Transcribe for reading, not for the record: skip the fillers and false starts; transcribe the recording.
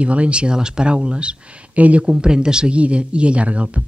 Equivalència de les paraules, ella comprèn de seguida i allarga el paper.